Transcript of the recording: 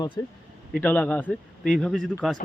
আছে, এটাও লাগা আছে। তো এইভাবে যদি কাজ।